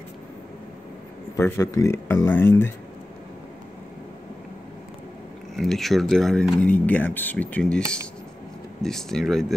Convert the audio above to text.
Perfectly aligned. Make sure there aren't any gaps between this thing right there.